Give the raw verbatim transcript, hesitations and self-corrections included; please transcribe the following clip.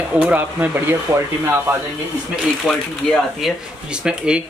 और आप में बढ़िया क्वालिटी में आप आ जाएंगे। इसमें एक क्वालिटी ये आती है जिसमें एक।